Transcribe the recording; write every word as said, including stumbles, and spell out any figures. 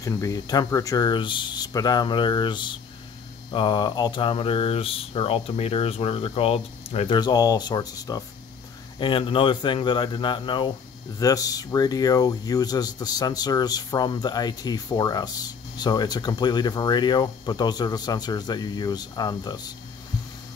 Can be temperatures, speedometers, uh, altimeters, or altimeters, whatever they're called. Right, there's all sorts of stuff. And another thing that I did not know, this radio uses the sensors from the I T four S. So it's a completely different radio, but those are the sensors that you use on this.